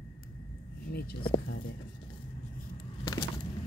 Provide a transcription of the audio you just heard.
Let me just cut it.